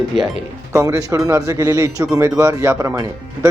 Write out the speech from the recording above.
आहे. काँग्रेसकडून अर्ज केलेले इच्छुक उमेदवार याप्रमाणे.